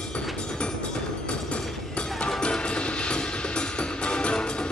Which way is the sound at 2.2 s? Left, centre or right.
Centre.